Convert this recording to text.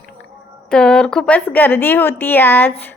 तर खूपच गर्दी होती आज.